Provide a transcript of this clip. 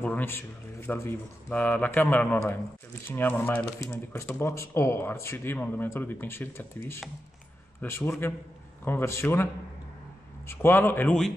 Buonissimo dal vivo, la camera non rende. Ci avviciniamo ormai alla fine di questo box. Oh, Arcidemon, dominatore di pensieri, cattivissimo. Resurgam, conversione. Squalo, è lui?